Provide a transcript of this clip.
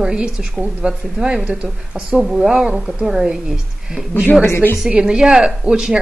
Есть у школы 22, и вот эту особую ауру, которая есть. Еще раз, Лариса Сергеевна, я очень